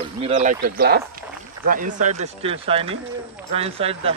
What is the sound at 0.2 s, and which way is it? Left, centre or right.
Speech, centre.